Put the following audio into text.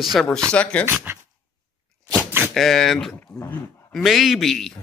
December 2nd. And maybe